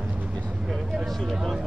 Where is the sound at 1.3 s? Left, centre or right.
Centre.